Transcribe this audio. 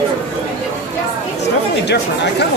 It's definitely different. I kind of